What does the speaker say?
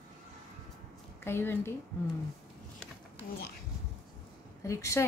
கைவண்டி. Rickshaw.